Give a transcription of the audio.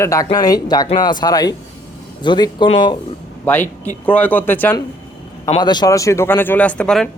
ঢাকনা নেই, ঢাকনা ছাড়াই যদি কোনো বাইক ক্রয় করতে চান আমাদের সরাসরি দোকানে চলে আসতে পারেন।